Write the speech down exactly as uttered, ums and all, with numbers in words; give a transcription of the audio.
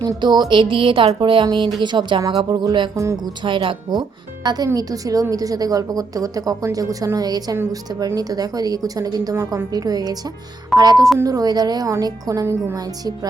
তো এদিকে তারপরে আমি এদিকে সব জামা কাপড়গুলো এখন গুছায় রাখবো। তাতে মিতু ছিল, মিতুর সাথে গল্প করতে করতে কখন যে গুছানো হয়ে গেছে আমি বুঝতে পারিনি। তো দেখো এদিকে গুছানো কিন্তু আমার কমপ্লিট হয়ে গেছে। আর এত সুন্দর ওয়েদারে অনেকক্ষণ আমি ঘুমাইছি, প্রায়।